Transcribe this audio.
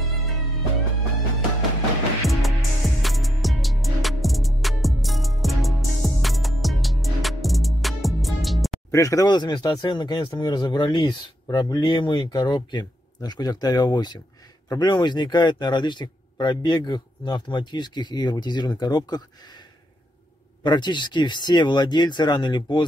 Привет, Шкодоводы, с вами Стацен. Наконец-то мы разобрались с проблемой коробки на Шкоде Octavia 8. Проблема возникает на различных пробегах на автоматических и роботизированных коробках. Практически все владельцы рано или поздно